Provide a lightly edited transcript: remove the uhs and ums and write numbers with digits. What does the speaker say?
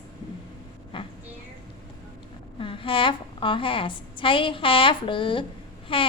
ค่ะ Have or has ใช้ have หรือ